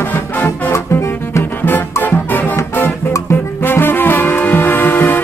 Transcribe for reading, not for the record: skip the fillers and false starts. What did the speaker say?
(no speech)